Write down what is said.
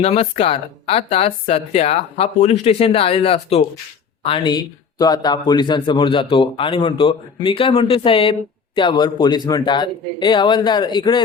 नमस्कार. आता सत्या हा पोलीस स्टेशनला आलेला असतो आणि तो आता पोलिसांसमोर जातो आणि म्हणतो, मी काय म्हणतो साहेब? त्यावर पोलीस म्हणतात, ए हवालदार, इकडे.